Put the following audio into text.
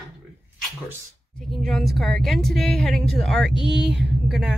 Of course. Taking John's car again today, heading to the RE. I'm gonna